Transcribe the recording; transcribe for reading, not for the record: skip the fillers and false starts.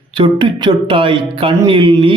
சொட்டு சொட்டாய் கண்ணில்.